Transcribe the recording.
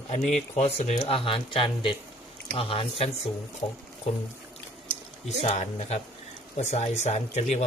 อันนี้ขอเสนออาหารจานเด็ด อาหารชั้นสูงของคน อีสานนะครับ ภาษาอีสานจะเรียกว่า